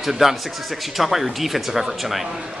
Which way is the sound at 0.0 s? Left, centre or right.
Centre.